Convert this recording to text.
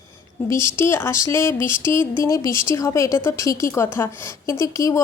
বৃষ্টি আসলে বৃষ্টির দিনে বৃষ্টি হবে, এটা তো ঠিকই কথা, কিন্তু কী।